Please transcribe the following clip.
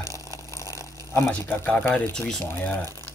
啊嘛是共加到彼个水线遐啦。